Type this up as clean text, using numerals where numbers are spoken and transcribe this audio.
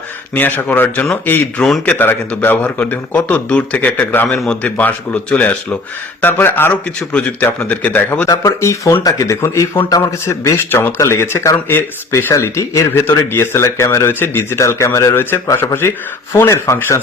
নিয়ে আসা করার জন্য এই ড্রোনকে তারা কিন্তু ব্যবহার করে। দেখুন কত দূর থেকে একটা গ্রামের মধ্যে বাঁশগুলো চলে আসলো। তারপরে আরো কিছু প্রযুক্তি আপনাদেরকে দেখাবো। তারপর এই ফোনটাকে দেখুন, এই ফোনটা আমার কাছে বেশ চমৎকার লেগেছে, কারণ এর স্পেশালিটি, এর ভেতরে ডিএসএলআর ক্যামেরা রয়েছে, ডিজিটাল ক্যামেরা রয়েছে, পাশাপাশি ফোনের ফাংশন।